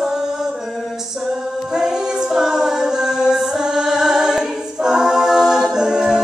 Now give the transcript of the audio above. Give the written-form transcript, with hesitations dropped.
Father, Son, Praise Father, Son, Father.